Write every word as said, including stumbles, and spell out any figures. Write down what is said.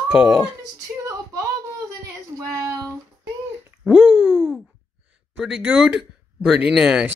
Paw. Oh, and there's two little baubles in it as well. Woo! Pretty good. Pretty nice.